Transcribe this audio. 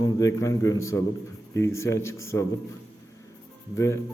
Ekran görüntüsü alıp, bilgisayar çıktısı alıp ve